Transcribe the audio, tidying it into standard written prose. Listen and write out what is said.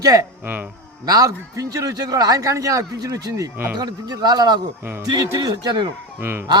నాకు పింఛను వచ్చేది కూడా ఆయన కాడి నుంచి నాకు పింఛను వచ్చింది. అందుకంటే పింఛను రాలే నాకు. తిరిగి తిరిగి వచ్చాను నేను.